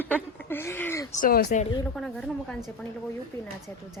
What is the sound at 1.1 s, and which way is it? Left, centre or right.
Speech, left.